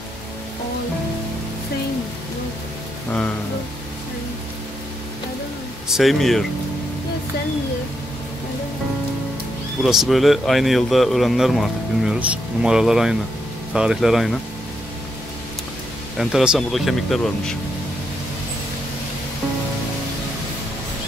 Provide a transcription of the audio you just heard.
All same. Look, Ha. look, same. I don't know. Same year. Yes, same year. I don't know. Burası böyle aynı yılda ölenler mi artık bilmiyoruz. Numaralar aynı. Tarihler aynı. Enteresan, burada kemikler varmış.